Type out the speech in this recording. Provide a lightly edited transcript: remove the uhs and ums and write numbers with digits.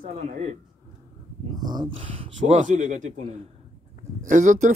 Mosala na ye. Ozoleka te mpo nani? Ezo.